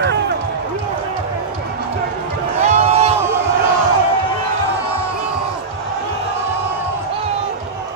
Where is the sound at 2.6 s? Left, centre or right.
Right.